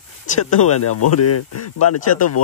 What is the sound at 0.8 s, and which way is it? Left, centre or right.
A man's voice, left.